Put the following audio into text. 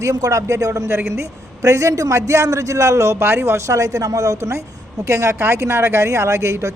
ఉదయం కూడా అప్డేట్ ఇవ్వడం జరిగింది. ప్రజెంట్ మధ్య ఆంధ్ర జిల్లాల్లో భారీ వర్షాలు అయితే నమోదవుతున్నాయి. ముఖ్యంగా కాకినాడ కానీ, అలాగే ఇటు.